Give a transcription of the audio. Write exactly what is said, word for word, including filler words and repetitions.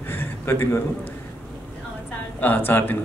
कति दिन गर्नु? चार दिन।